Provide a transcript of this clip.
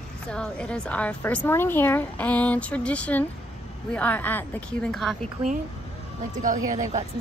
So it is our first morning here, and tradition, we are at the Cuban Coffee Queen. I like to go here. They've got some